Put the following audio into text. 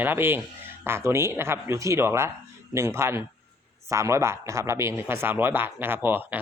รับเองตัวนี้นะครับอยู่ที่ดอกละ 1,300 บาทนะครับรับเอง 1,300 บาทนะครับพอนะ